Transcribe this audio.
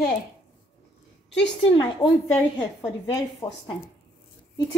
Hair, twisting my own very hair for the very first time. It